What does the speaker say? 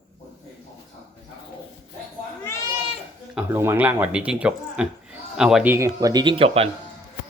เอาลงมาข้างล่างหวัดดีจิ้งจกอ่ะเอาหวัดดีหวัดดีจิ้งจกก่อน